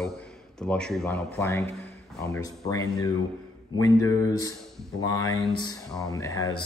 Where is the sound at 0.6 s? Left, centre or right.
Centre.